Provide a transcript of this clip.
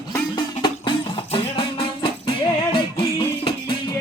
தேடை.